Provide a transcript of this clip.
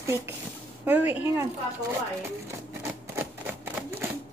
Stick. Wait, wait, hang on.